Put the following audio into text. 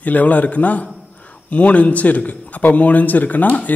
இதில் எவ்வளோ இருக்குன்னா 3 இன்ச்சு இருக்குது. அப்போ 3 இன்ச்சு இருக்குன்னா